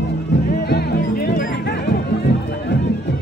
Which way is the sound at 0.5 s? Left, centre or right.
Left.